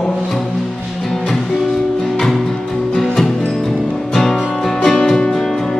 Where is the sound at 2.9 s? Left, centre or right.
Centre.